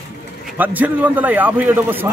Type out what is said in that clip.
1857వ.